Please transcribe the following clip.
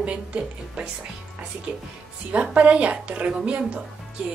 El paisaje. Así que si vas para allá, te recomiendo que